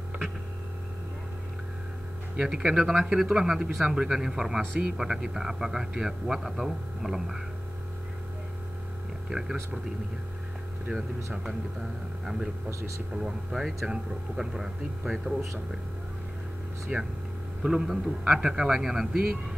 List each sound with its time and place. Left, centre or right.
2.3 s speech: centre
9.3 s speech: centre
13.2 s speech: centre
16.9 s speech: right
17.6 s speech: centre